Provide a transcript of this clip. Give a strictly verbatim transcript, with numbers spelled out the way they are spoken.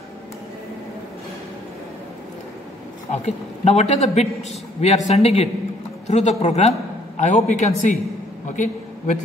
Okay, now what are the bits we are sending it through the program? I hope you can see. Okay, with